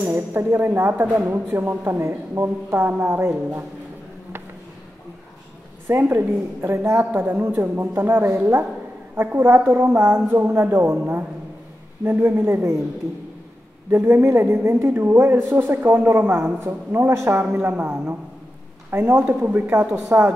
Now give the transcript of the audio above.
Netta di Renata D'Annunzio Montanarella. Sempre di Renata D'Annunzio Montanarella ha curato il romanzo Una donna nel 2020. Del 2022 è il suo secondo romanzo, Non lasciarmi la mano. Ha inoltre pubblicato saggi.